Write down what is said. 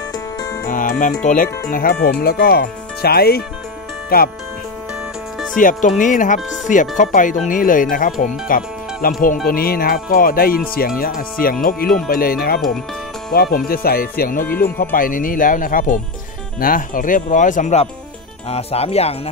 แมมตัวเล็กนะครับผมแล้วก็ใช้ กับ เสียบตรงนี้นะครับเสียบเข้าไปตรงนี้เลยนะครับผมกับลำโพงตัวนี้นะครับก็ได้ยินเสียงเสียงนกอีลุ่มไปเลยนะครับผมว่าผมจะใส่เสียงนกอีลุ่มเข้าไปในนี้แล้วนะครับผม นะเรียบร้อยสำหรับ3อย่างนะ